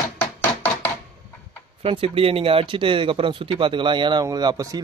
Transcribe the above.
Friends, இப்படியே நீங்கள் அடிச்சுட்டு இதுக்கப்புறம் சுற்றி பார்த்துக்கலாம். ஏன்னா உங்களுக்கு அப்போ சீல்.